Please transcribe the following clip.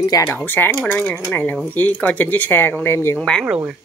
Kiểm tra độ sáng của nó nha. Cái này là con chỉ coi trên chiếc xe con đem về con bán luôn à.